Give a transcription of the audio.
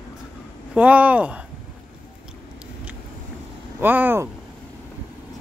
Wow. Wow.